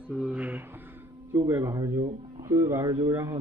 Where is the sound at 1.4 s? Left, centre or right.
Right.